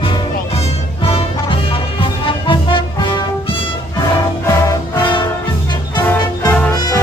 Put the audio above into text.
(no speech)